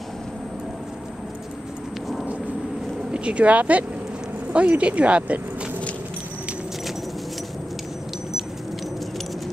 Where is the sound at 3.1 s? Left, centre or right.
Centre.